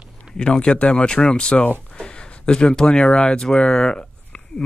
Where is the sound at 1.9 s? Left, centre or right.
Centre.